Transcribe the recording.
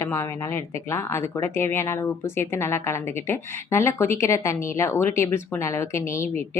மாவு வேணாலும் எடுத்துக்கலாம். அது கூட தேவையான அளவு உப்பு சேர்த்து நல்லா கலந்துக்கிட்டு, நல்லா கொதிக்கிற தண்ணியில் 1 டேபிள் ஸ்பூன் அளவுக்கு நெய் விட்டு.